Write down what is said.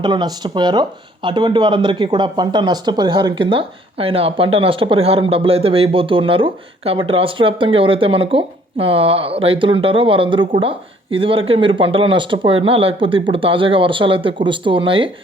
పంటలు నష్టపోయారో అటువంటి వారందరికీ కూడా పంట నష్టపరిహారం కింద ఆయన పంట నష్టపరిహారం డబ్బులు అయితే వేయబోతూ ఉన్నారు. కాబట్టి రాష్ట్ర వ్యాప్తంగా ఎవరైతే మనకు రైతులు ఉంటారో వారందరూ కూడా ఇదివరకే మీరు పంటలు నష్టపోయినా లేకపోతే ఇప్పుడు తాజాగా వర్షాలు అయితే కురుస్తూ ఉన్నాయి.